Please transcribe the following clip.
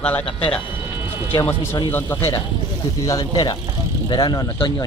La cartera. Escuchemos mi sonido en tu acera, en tu ciudad entera, en verano, en otoño.